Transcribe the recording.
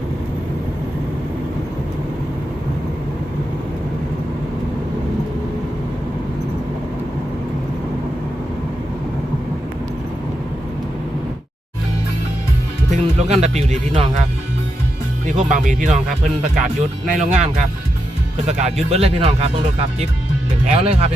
ถึงโรงงาน WD พี่น้องครับ นิคมบางหมีพี่น้องครับเพิ่นประกาศหยุดในโรงงานครับ เพิ่นประกาศหยุดเบิดเลยพี่น้องครับเพิ่งรถครับจิ๊บเป็นแถวเลยครับ